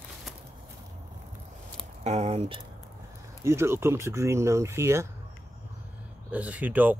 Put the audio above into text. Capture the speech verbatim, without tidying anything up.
And these little clumps of green down here, there's a few dark